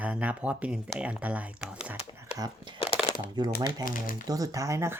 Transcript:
ารณะเพราะว่าเป็นอันตรายต่อสัตว์นะครับ 2 ยูโรไม่แพงเลย ตัวสุดท้ายนะ